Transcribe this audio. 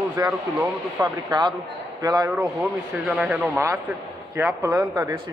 Zero quilômetro fabricado pela Eurohome, seja na Renault Master, que é a planta desse